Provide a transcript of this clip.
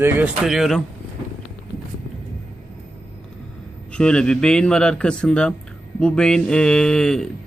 Size gösteriyorum. Şöyle bir beyin var arkasında. Bu beyin